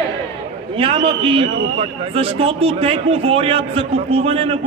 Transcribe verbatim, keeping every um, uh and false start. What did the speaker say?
Няма ги, защото те говорят за купуване на